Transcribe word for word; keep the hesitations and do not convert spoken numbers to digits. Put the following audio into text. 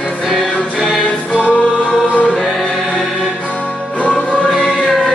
Dumnezeu ce spune, bucurie.